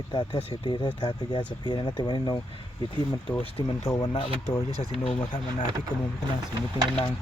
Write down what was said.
Dasete dasadhā kāyā sabbe nānattavaṇṇino, iddhimanto jutimanto vaṇṇavanto yasassino, modamānā abhikkāmuṃ bhikkhūnaṃ samitiṃ vanaṃ.